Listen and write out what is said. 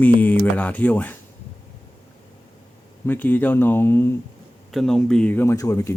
มีเวลาเที่ยว เมื่อกี้เจ้าน้องบีก็มาชวนไปกิน